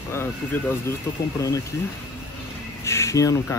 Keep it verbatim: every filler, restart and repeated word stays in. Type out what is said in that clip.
Ah, por via das dúvidas, tô comprando aqui. Enchendo o carrinho.